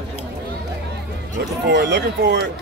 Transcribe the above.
Looking for it, looking for it.